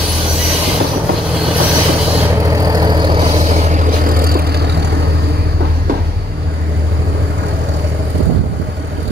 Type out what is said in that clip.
(no speech)